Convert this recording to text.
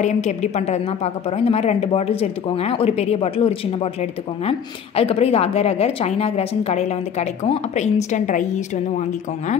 அக்வாரியம்க்கு எப்படி பண்ணுறதுன்னு தான் பார்க்க போகிறோம். இந்த மாதிரி ரெண்டு பாட்டில்ஸ் எடுத்துக்கோங்க. ஒரு பெரிய பாட்டில், ஒரு சின்ன பாட்டில் எடுத்துக்கோங்க. அதுக்கப்புறம் இது அகர் அகர் சைனா கிராஸ்ன்னு கடையில் வந்து கிடைக்கும். அப்புறம் instant try east வந்து வாங்கிக்கோங்க.